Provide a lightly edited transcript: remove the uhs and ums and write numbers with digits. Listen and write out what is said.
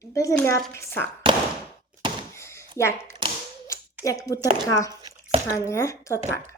Będę miała psa. Jak butelka stanie, to tak.